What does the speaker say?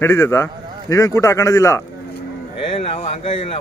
ನಡೀತದಾ? ನೀವೇನು ಕೂಟ ಹಾಕೋದಿಲ್ಲ? ನಾವು ಹಂಗಾಗಿಲ್ಲ.